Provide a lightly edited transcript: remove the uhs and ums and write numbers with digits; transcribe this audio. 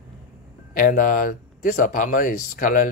And this apartment is currently